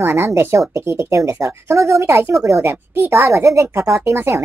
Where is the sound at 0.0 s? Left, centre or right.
Right.